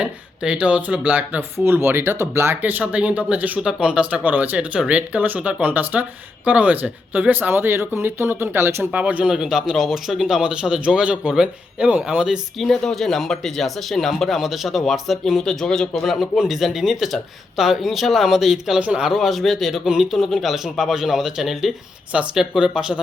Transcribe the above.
তো এটা হচ্ছিল ব্ল্যাকটা ফুল বডিটা। তো ব্ল্যাকের সাথে কিন্তু আপনার যে সুতার কন্ট্রাস্টটা করা হয়েছে, এটা হচ্ছে রেড কালার সুতার কন্ট্রাস্টটা করা হয়েছে। তো ভিউয়ার্স, আমাদের এরকম নিত্য নতুন কালেকশন পাওয়ার জন্য কিন্তু আপনারা অবশ্যই কিন্তু আমাদের সাথে যোগাযোগ করবেন এবং আমাদের স্ক্রিনে দেওয়া যে নাম্বারটি যে আছে সেই নাম্বারে আমাদের সাথে হোয়াটসঅ্যাপ ইমোতে যোগাযোগ করবেন আপনি কোন ডিজাইনটি নিতে চান। তো ইনশাল্লাহ আমাদের ঈদ কালেকশন আরও আসবে। তো এরকম নিত্য নতুন কালেকশন পাওয়ার জন্য আমাদের চ্যানেলটি সাবস্ক্রাইব করে পাশে।